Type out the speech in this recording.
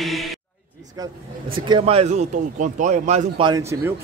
Esse aqui é mais um, o Contoy, é mais um parente meu.